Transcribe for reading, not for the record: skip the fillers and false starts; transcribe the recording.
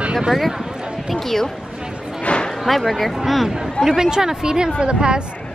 The burger? Thank you. My burger. You've been trying to feed him for the past